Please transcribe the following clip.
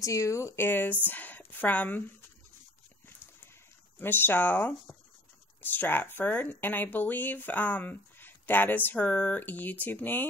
Do is from Michelle Stratford, and I believe that is her YouTube name.